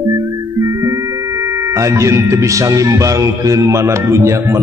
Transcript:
Anjeun teu bisa ngimbangkeun mana dunya.